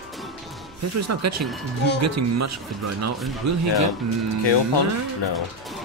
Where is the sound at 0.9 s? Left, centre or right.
Right.